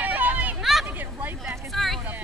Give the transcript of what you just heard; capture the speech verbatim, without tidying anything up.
Get right back and Sorry.